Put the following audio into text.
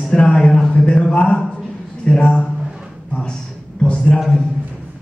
Sestra Jana Feberová, která vás pozdraví.